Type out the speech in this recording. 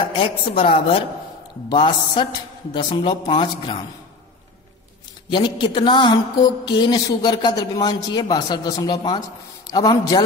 X बराबर 62.5 ग्राम, यानी कितना हमको केन शुगर का द्रव्यमान चाहिए, 62.5। अब हम जल